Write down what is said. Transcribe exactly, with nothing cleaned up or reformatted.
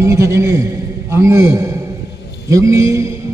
बिनि थाखायनो आङो जोंनि।